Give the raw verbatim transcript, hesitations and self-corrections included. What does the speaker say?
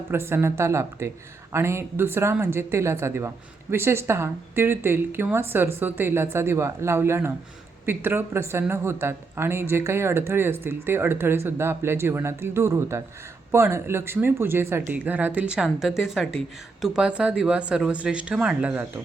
प्रसन्नता लाभते. आणि दुसरा म्हणजे तेलाचा दिवा. विशेषतः तीळ तेल किंवा सरसो तेलाचा दिवा लावल्यानं पित्र प्रसन्न होतात आणि जे काही अडथळे असतील ते अडथळेसुद्धा आपल्या जीवनातील दूर होतात. पण लक्ष्मीपूजेसाठी, घरातील शांततेसाठी तुपाचा दिवा सर्वश्रेष्ठ मानला जातो.